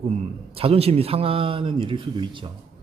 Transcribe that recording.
조금 자존심이 상하는 일일 수도 있죠.